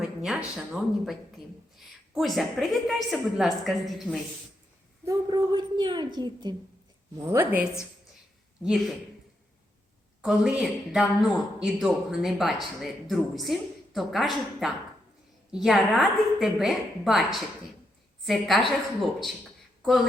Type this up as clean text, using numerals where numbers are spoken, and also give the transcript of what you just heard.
Дня, шановні батьки. Кузя, привітайся, будь ласка, з дітьми. Доброго дня, діти. Молодець. Діти, коли давно і довго не бачили друзів, то кажуть так. Я радий тебе бачити. Це каже хлопчик. Коли